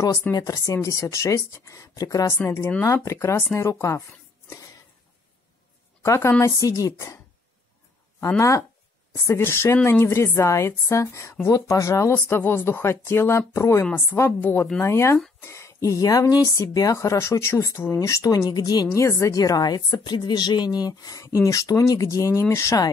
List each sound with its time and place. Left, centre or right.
0.3 s a woman's voice: left
2.4 s a woman's voice: left
6.0 s a woman's voice: left
9.1 s a woman's voice: left
18.9 s a woman's voice: left